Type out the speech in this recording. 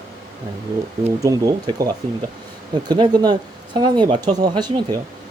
네, 요 정도 될 것 같습니다. 그날그날 상황에 맞춰서 하시면 돼요.